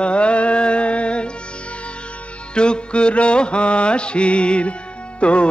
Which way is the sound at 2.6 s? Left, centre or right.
Left.